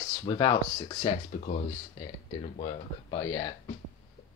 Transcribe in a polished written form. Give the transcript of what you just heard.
Without success because it didn't work, but yeah.